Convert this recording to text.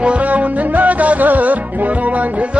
ወረው እንነጋገር ወረው ባንዘ።